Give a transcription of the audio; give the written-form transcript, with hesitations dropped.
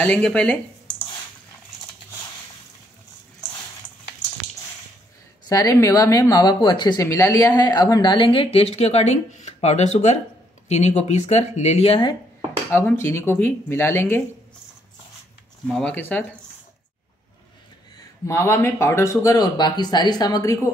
लेंगे पहले। सारे मेवा में मावा को अच्छे से मिला लिया है। अब हम डालेंगे टेस्ट के according powder sugar. चीनी को पीस कर ले लिया है। अब हम चीनी को भी मिला लेंगे मावा के साथ। मावा में पाउडर शुगर और बाकी सारी सामग्री को।